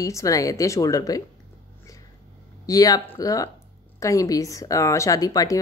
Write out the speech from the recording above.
Pleats बनाई जाती है शोल्डर पे। ये आपका कहीं भी शादी पार्टी में।